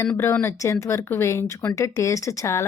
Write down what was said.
Brown వచ్చేంత వరకు వేయించుకుంటే టేస్ట్ చాలా.